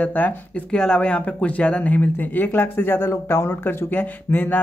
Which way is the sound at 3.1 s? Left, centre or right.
Left.